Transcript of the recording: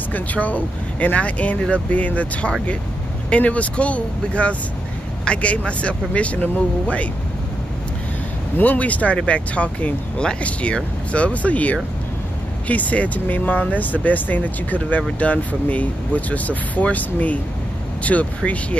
Control, and I ended up being the target. And it was cool because I gave myself permission to move away. When we started back talking last year, so it was a year, he said to me, "Mom, that's the best thing that you could have ever done for me, which was to force me to appreciate